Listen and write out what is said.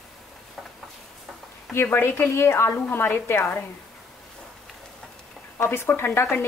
ये वड़े के लिए आलू हमारे तैयार हैं। अब इसको ठंडा करने।